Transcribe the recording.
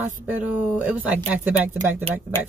Hospital. It was like back to back to back to back to back.